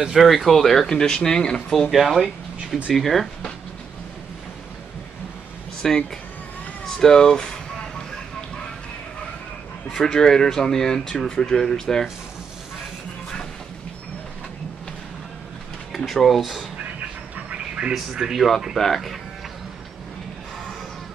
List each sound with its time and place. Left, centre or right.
0.0 s speech: centre
1.9 s speech: centre
5.8 s speech: centre
9.8 s speech: centre
16.1 s speech: centre
17.5 s a sound: centre
18.3 s speech: centre